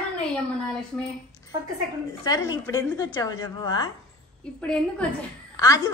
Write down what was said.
అయ్యమ్మ నా లక్ష్మి, ఒక్క సెకండ్. సరేలే, ఇప్పుడు ఎందుకు వచ్చావో చెప్పవా? ఇప్పుడు ఎందుకు వచ్చా? అది.